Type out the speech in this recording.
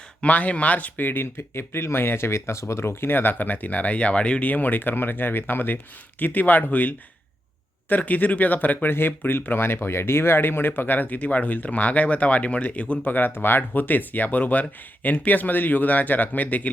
माहे March paid in April महिन्याच्या वेतनासोबत रोखीने अदा करण्यात येणार आहे. या वाढीव डीएमुळे कर्मचाऱ्यांच्या वेतनामध्ये किती वाढ होईल, तर किती रुपयाचा फरक पडेल, हे पुढील प्रमाणे पाहूया. डीए वाढीमुळे पगारात किती वाढ होईल? तर महागाई भत्ता वाढीमुळे एकूण पगारात वाढ होतेच. याबरोबर एनपीएसमधील योगदानाच्या रकमेत देखील.